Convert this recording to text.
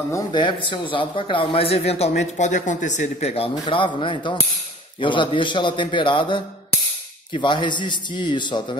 Não deve ser usado para cravo, mas eventualmente pode acontecer de pegar num cravo, né? Então eu já deixo ela temperada que vai resistir isso, ó, tá vendo?